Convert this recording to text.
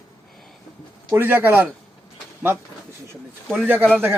কলিজা কালার, কলিজা কালার দেখেন।